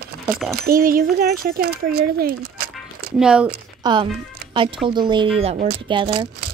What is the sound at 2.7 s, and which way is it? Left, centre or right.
Music, centre.